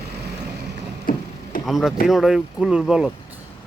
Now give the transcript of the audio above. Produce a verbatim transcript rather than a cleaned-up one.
আমরা তিনোটাই কুলুর বলত।